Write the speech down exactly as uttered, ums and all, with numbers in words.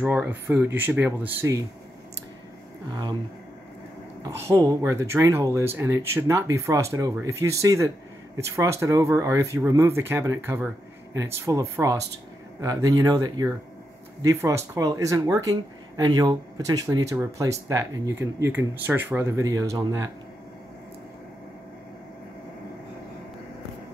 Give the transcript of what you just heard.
Drawer of food, you should be able to see um, a hole where the drain hole is, and it should not be frosted over. If you see that it's frosted over, or if you remove the cabinet cover and it's full of frost, uh, then you know that your defrost coil isn't working, and you'll potentially need to replace that, and you can you can search for other videos on that.